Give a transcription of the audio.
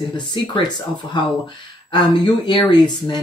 The secrets of how you Aries men.